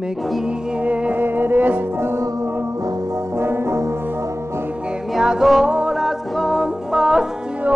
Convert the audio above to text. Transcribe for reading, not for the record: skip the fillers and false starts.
Me quieres tú y que me adoras con pasión.